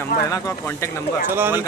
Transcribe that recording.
Number है ना आपका, कॉन्टैक्ट नंबर? चलो।